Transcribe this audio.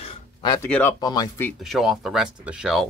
I have to get up on my feet to show off the rest of the shells.